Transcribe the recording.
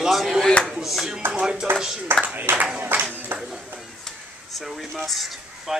Milango ya kuzimu haitalishinda. So we must, by